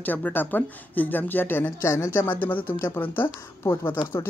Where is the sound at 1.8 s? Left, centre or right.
Left.